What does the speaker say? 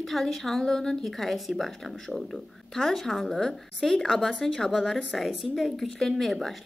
Taliş Hanlığı'nın hikayesi başlamış oldu. Taliş Hanlığı Seyit Abbas'ın çabaları sayesinde güçlenmeye başladı.